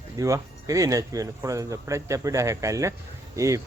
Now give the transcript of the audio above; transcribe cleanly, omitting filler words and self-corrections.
દીવા કરી નાખ્યું અને થોડા ફડાચ્યા પીડા છે કાલને એ.